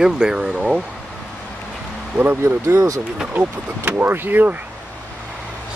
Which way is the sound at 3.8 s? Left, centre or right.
Right.